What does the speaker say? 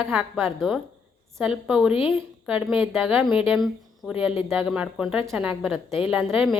ಹಾಕಬಾರ್ದು. ಸ್ವಲ್ಪ ಉರಿ ಕಡಿಮೆ ಇದ್ದಾಗ, ಮೀಡಿಯಮ್ ಉರಿಯಲ್ಲಿದ್ದಾಗ ಮಾಡಿಕೊಂಡ್ರೆ ಚೆನ್ನಾಗಿ ಬರುತ್ತೆ. ಇಲ್ಲಾಂದರೆ.